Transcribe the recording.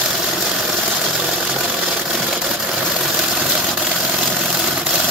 (no speech)